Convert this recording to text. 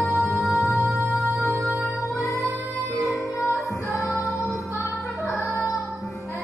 When you're so far from home.